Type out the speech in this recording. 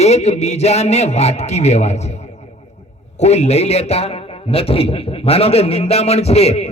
એકબીજાને વાટકી વ્યવહાર છે, કોઈ લઈ લેતા નથી. માનો કે નિંદામણ છે.